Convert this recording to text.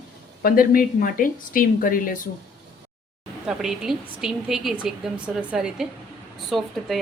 15 minute માટે steam કરી લેશું. તો આપણી ઇડલી સ્ટીમ થઈ ગઈ છે, એકદમ સરસ આ રીતે સોફ્ટ તૈયાર.